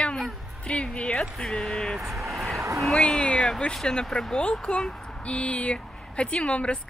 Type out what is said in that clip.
Всем привет! Привет! Мы вышли на прогулку и хотим вам рассказать.